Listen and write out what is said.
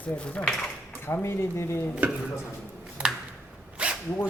있어야 돼서 4mm 드릴. 요거.